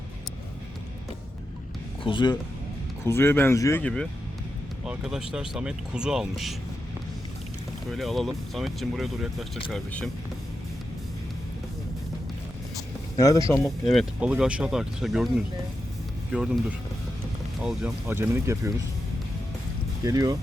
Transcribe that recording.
Kuzuya benziyor gibi. Arkadaşlar, Samet kuzu almış. Böyle alalım. Sametciğim, buraya doğru yaklaştır kardeşim. Nerede şu an balık? Evet, balık aşağıda arkadaşlar, gördünüz. Gördüm, dur. Alacağım. Acemilik yapıyoruz. Geliyor.